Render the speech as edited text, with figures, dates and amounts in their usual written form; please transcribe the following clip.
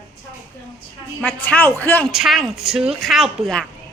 มาเช่าเครื่องชั่งซื้อข้าวเปลือก